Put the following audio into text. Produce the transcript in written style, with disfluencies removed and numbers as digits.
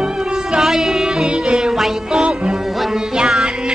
雖為國換人。